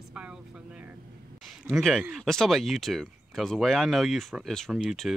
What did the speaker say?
Spiraled from there. Okay, let's talk about YouTube, because the way I know you is from YouTube.